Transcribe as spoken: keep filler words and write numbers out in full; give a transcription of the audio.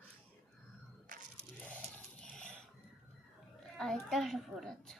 আরেকটা পড়েছে।